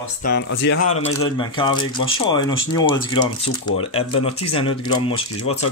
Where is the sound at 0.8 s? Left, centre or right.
Centre.